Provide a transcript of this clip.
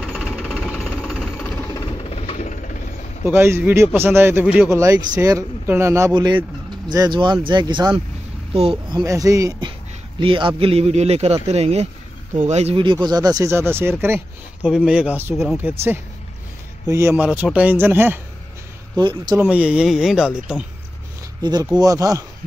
तो guys video पसंद आए तो वीडियो को लाइक शेयर करना ना भूले। जय जवान जय किसान। तो हम ऐसे ही लिए आपके लिए वीडियो लेकर आते रहेंगे। तो गाइस वीडियो को ज़्यादा से ज़्यादा शेयर करें। तो अभी मैं ये घास चुग रहा हूँ खेत से। तो ये हमारा छोटा इंजन है, तो चलो मैं ये यहीं डाल देता हूँ। इधर कुआं था।